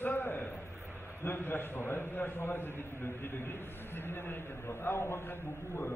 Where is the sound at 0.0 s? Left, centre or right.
Left.